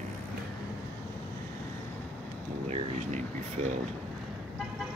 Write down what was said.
Little areas need to be filled.